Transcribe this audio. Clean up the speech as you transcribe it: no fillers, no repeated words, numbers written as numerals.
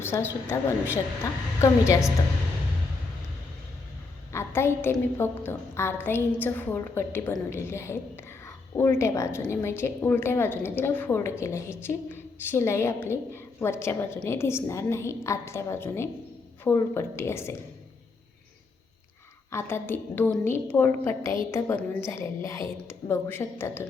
सुद्धा बनवू शकता, कमी जास्त. आता इथे मी फक्त अर्धा इंच फोल्ड पट्टी बनवलेली आहे उलट्या बाजूने, म्हणजे उलट्या बाजूने तिला फोल्ड केलं. ह्याची शिलाई आपली वरच्या बाजूने दिसणार नाही, आतल्या बाजूने फोल्ड पट्टी असेल. आता दोन्ही फोल्ड पट्ट्या इथं बनवून झालेल्या आहेत, बघू शकता तुम्ही.